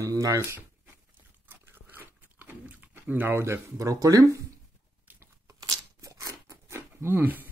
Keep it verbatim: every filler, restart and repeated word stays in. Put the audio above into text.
Nice. Now the broccoli. Mm.